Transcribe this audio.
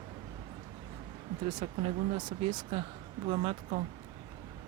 Teresa Kunegunda Sobieska była matką.